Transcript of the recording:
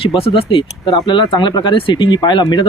बसत असते तर आपल्याला चांगल्या प्रकारे सेटिंग ही पाहायला मिळत.